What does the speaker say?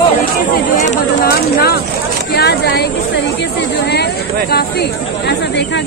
तरीके से जो है बदनाम ना किया जाए, किस तरीके से जो है काफी ऐसा देखा।